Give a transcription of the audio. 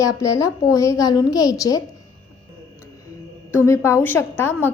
आपल्याला पोहे घालून घ्यायचे. तुम्ही पाहू शकता.